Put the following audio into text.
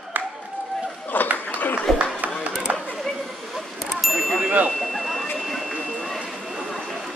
Dank jullie wel.